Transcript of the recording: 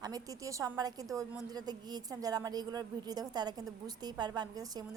আমি তৃতীয় সোমবারে কিন্তু ওই মন্দিরটাতে গিয়েছিলাম। যারা আমার রেগুলার ভিডিও দেখো তারা কিন্তু বুঝতেই পারবে আমি কিন্তু সেই মন্দির।